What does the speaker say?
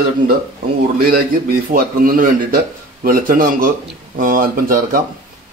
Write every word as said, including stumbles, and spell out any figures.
ചെയ്തിട്ടുണ്ട്. നമുക്ക് ഉരുളിയിലേക്ക് ബീഫ് വറ്റുന്നതിന് വേണ്ടിയിട്ട് വെളിച്ചെണ്ണ നമുക്ക് അല്പം ചേർക്കാം.